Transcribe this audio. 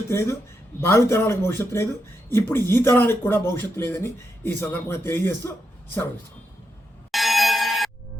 లేదు, భావితరాలకు భవిష్యత్తు లేదు, ఇప్పుడు ఈ తరానికి కూడా భవిష్యత్తు లేదని ఈ సందర్భంగా తెలియజేస్తూ సెలవు తీసుకుంటాం.